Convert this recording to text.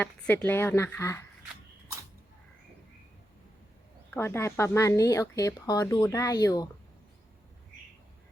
เสร็จแล้วนะคะ ก็ได้ประมาณนี้โอเคพอดูได้อยู่